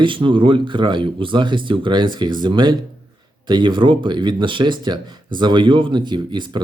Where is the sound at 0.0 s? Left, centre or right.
Right.